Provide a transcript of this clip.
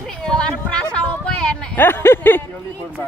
Arep rasa opo enek.